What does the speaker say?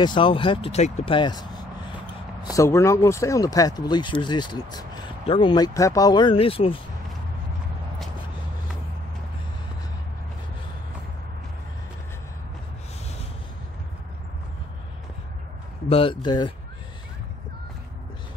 Guess I'll have to take the path. So we're not going to stay on the path of least resistance. They're going to make Papaw earn this one. But the